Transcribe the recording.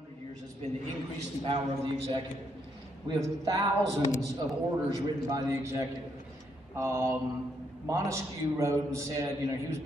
Years has been the increase in power of the executive. We have thousands of orders written by the executive. Montesquieu wrote and said, you know, he was